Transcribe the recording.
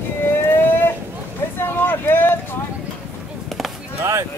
Yeah. It's more, babe. Right.